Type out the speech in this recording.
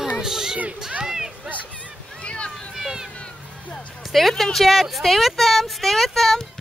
Oh, shoot. Stay with them, Chad. Stay with them. Stay with them.